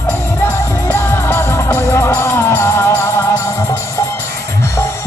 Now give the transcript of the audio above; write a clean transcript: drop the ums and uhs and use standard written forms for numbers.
ᱡᱤᱨᱟ ᱡᱤᱨᱟ ᱟᱞᱚᱢ ᱠᱚᱭᱚᱜᱼᱟ᱾